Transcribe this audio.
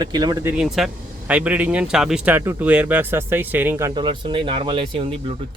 Kilometre తిరిగింది sir. Hybrid engine, చాబీ start, two air bags వస్తాయి, steering controllers ఉన్నాయి, normal AC ఉంది, బ్లూటూత్.